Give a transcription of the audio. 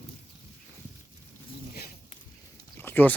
Ko'rsa.